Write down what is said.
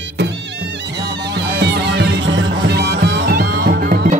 کیا بات ہے استاد علی شیر بھوجوانہ۔